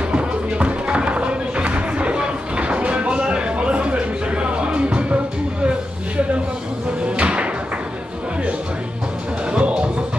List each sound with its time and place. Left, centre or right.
0.1 s music: right
7.0 s music: right
9.5 s music: right